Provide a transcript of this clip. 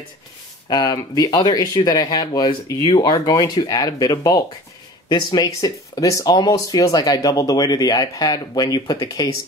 The other issue that I had was you are going to add a bit of bulk. This almost feels like I doubled the weight of the iPad when you put the case.